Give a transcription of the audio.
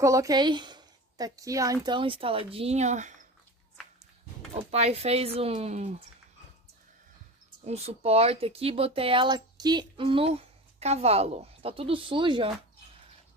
Coloquei, tá aqui, ó, então, instaladinha. O pai fez um suporte aqui, botei ela aqui no cavalo. Tá tudo sujo, ó.